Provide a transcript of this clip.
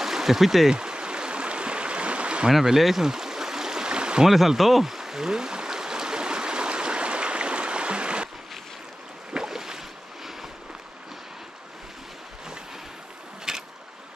Te fuiste. Buena pelea eso. ¿Cómo le saltó? Sí.